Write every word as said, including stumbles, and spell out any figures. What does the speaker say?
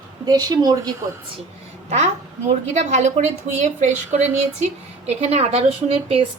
দেশি মুরগি করছি। তা মুরগিটা ভালো করে ধুয়ে ফ্রেশ করে নিয়েছি। এখানে আদা রসুনের পেস্ট।